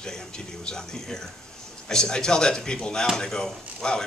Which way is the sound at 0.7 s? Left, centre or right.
Centre.